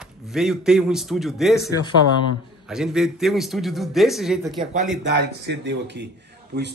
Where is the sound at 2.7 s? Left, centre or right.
Centre.